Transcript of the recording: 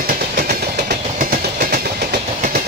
(no speech)